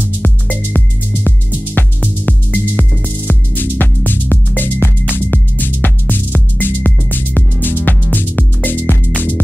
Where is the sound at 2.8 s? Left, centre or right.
Centre.